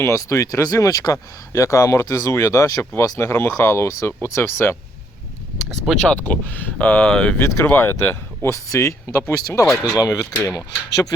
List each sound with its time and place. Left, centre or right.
0.0 s speech: left
6.0 s speech: centre
7.3 s speech: left
9.6 s speech: centre
9.9 s speech: left